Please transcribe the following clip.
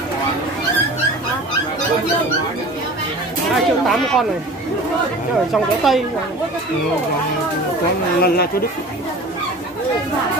2,8 triệu một con này. Ở trong chó Tây. Con là chó Đức.